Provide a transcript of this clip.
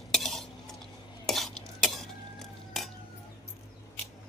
(no speech)